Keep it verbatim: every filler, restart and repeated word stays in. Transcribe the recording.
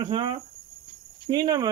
छ। किनभने।